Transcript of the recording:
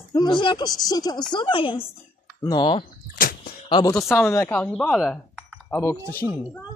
No może jakaś trzecia osoba jest. No. Albo to same kanibale. Albo ktoś inny.